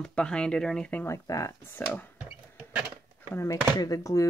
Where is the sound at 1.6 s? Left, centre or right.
Left.